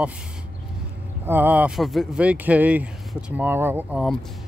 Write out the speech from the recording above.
Off for vacay for tomorrow.